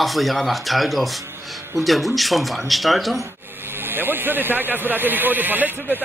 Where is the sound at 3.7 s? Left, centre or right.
Right.